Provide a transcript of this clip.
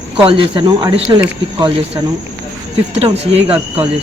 Call చేశాను, additional ఎస్పీకి call చేశాను, 5th town CI గారికి కాల్ చేశాను.